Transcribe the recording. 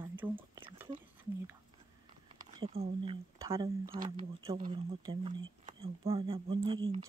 안 좋은 것도 좀 풀겠습니다. 제가 오늘 다른 바람 뭐 어쩌고 이런 것 때문에 뭐냐 뭔 얘기인지.